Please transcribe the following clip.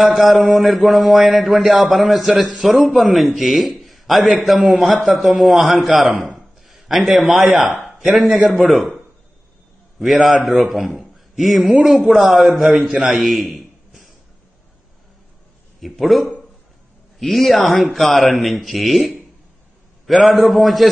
నిరాకారము నిర్గుణము అయినటువంటి ఆ పరమేశ్వర స్వరూపం నుంచి అవ్యక్తము, మహత్తత్వము, అహంకారము అంటే మాయ, హిరణ్యగర్భుడు, విరాట్ రూపము, ఈ మూడు కూడా ఆవిర్భవించినాయి. ఇప్పుడు ఈ అహంకారం నుంచి విరాట్ రూపం.